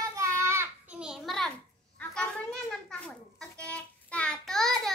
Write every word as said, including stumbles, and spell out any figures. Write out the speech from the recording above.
Sini, merem. Aku umurnya enam tahun. Oke, satu, dua.